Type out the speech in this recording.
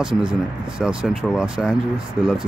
Awesome, isn't it? South Central Los Angeles. They love to